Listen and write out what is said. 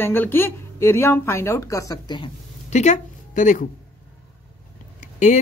की एरिया हम find out कर सकते हैं। ठीक है, तो देखो।